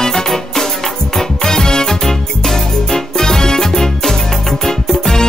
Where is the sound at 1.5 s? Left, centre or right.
Centre.